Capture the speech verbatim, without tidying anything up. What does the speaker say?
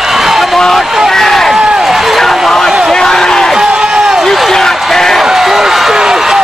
Come on, Ken! Come on, Ken! You got this!